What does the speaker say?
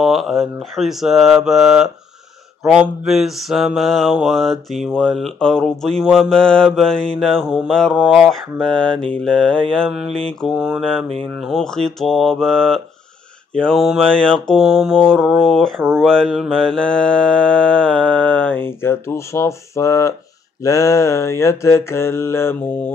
حسابا. رب السماوات والأرض وما بينهما الرحمن لا يملكون منه خطابا. يوم يقوم الروح والملائكة صفا لا يتكلمون.